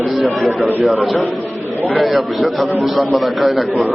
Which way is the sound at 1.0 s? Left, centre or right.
Centre.